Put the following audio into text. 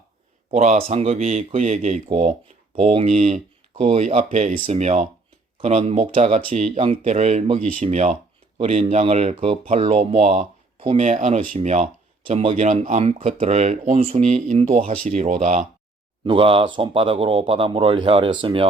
보라, 상급이 그에게 있고 보응이 그의 앞에 있으며 그는 목자같이 양떼를 먹이시며 어린 양을 그 팔로 모아 품에 안으시며 젖먹이는 암컷들을 온순히 인도하시리로다. 누가 손바닥으로 바닷물을 헤아렸으며